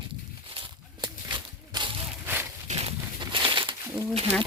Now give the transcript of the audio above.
โอ้ยหา